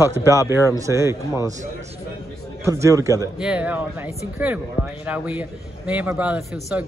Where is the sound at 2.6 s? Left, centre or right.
Centre.